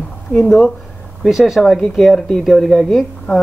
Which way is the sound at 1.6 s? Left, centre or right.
Centre.